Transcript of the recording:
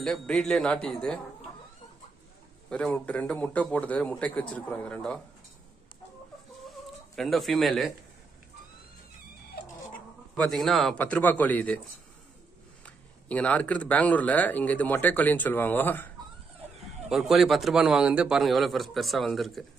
இல்லை ப்ரீட்லேயே நாட்டி இது. வெறும் முட்டை, ரெண்டு முட்டை போடுறது, வெறும் முட்டைக்கு வச்சிருக்கிறோம். இது ரெண்டும் ஃபீமேலு. பார்த்தீங்கன்னா 10 ரூபாய் கோழி இது. இங்கே நான் இருக்கிறது பெங்களூரில். இங்கே இது மொட்டை கோழின்னு சொல்லுவாங்க. ஒரு கோழி 10 ரூபான்னு வாங்குந்து பாருங்க எவ்வளோ பெருசு பெருசாக வந்திருக்கு.